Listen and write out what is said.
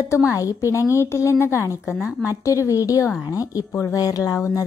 ുമായി പിണങ്ങിയിട്ടില്ലെന്ന് കാണിക്കുന്ന മറ്റൊരു വീഡിയോ ആണ് ഇപ്പോൾ വൈറലാവുന്നത്.